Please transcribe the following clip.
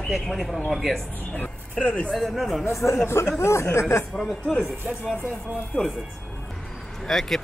Take money from our guests. Terrorists. No, not from a tourist. That's what I'm saying, from a tourist. Ecce.